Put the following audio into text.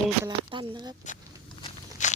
งสลาตันนะครับ